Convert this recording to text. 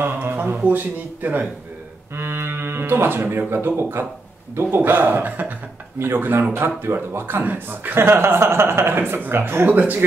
観光しに行ってないので。元町の魅力がどこが魅力なのかって言われて分かんないです。そっか。友達が。